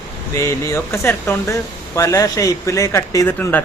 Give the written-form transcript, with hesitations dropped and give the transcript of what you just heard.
വേലി ഒക്കെ ചിരട്ട കൊണ്ട് പല ഷേപ്പിൽ കട്ട് ചെയ്തിട്ടുണ്ടാക്കും.